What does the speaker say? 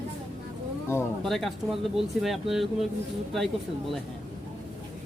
ও। পরে কাস্টমারদের বলছি, ভাই, আপনারা এরকম এরকম কিছু ট্রাই করছেন? বলে হ্যাঁ।